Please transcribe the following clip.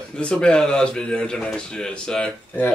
This will be our last video until next year, so. Yeah.